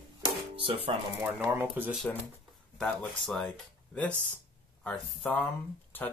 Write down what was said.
So from a more normal position, that looks like this. Our thumb